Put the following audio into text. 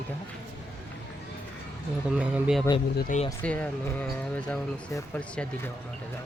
તમે બે ભાઈ બધું અહીંયા છે અને હવે જવાનું છે પ્રસાદી લેવા માટે જવાનું.